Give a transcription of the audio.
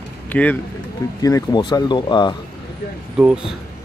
Que tiene como saldo a dos.